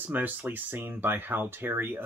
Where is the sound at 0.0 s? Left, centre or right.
Right.